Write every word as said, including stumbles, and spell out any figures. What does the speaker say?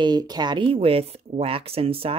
A caddy with wax inside.